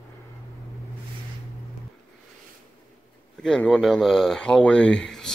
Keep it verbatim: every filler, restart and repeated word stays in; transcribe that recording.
Again, going down the hallway.